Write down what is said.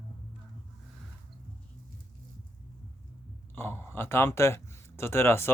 O, a tamte to teraz są.